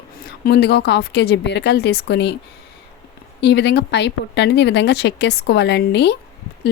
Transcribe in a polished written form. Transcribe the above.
ముందుగా ఒక half KG బీరకాయలు తీసుకొని ఈ విధంగా పై పొట్టు అనేది ఈ విధంగా చెక్కేసుకోవాలండి.